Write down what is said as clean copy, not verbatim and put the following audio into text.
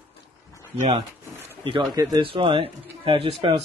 Yeah. You got to get this right. How do you spell